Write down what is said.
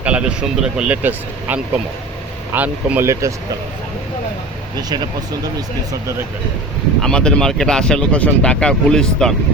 কালারের সুন্দর একবার latest uncommon latest colour. যে সেটা পছন্দ হবে স্ক্রিনশট দিয়ে রাখবেন। আমাদের মার্কেটে আসার লোকেশন ঢাকা গুলিস্তান।